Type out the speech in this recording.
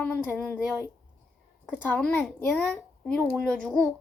하면 되는데요. 그 다음엔 얘는 위로 올려주고.